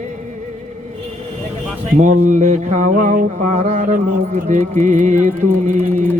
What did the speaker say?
মরলে খাওয়াও পাড়ার লোক ডেকে তুমি।